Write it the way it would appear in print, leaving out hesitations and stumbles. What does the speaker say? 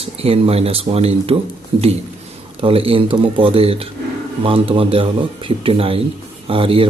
N minus one into d। তাহলে এনতম পদের মান তোমার দেওয়া হলো 59, আর এর।